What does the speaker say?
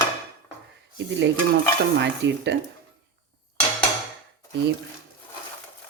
ഇതിലേക്ക് മൊത്തം മാറ്റിയിട്ട് ഈ